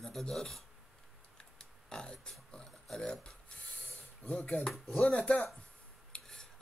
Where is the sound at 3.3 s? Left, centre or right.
Centre.